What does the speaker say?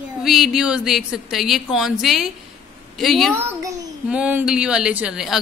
Videos देख सकता है। ये कौन से? ये मोंगली वाले चल रहे हैं।